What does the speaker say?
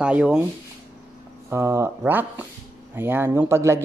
Tayong rack. Ayan, yung paglagyan.